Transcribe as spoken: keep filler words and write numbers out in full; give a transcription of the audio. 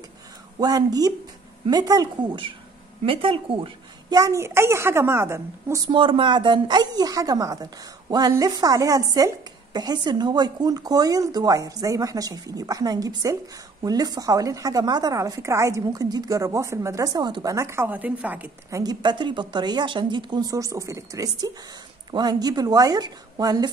وهنجيب metal core، metal core يعني اي حاجة معدن، مسمار معدن، اي حاجة معدن، وهنلف عليها السلك بحيث ان هو يكون coiled wire زي ما إحنا شايفين. يبقى إحنا هنجيب سلك ونلفه حوالين حاجة معدن. على فكرة عادي ممكن دي تجربوها في المدرسة وهتبقى ناجحة وهتنفع جدا. هنجيب battery، بطارية، عشان دي تكون source of electricity، وهنجيب ال wire وهنلف.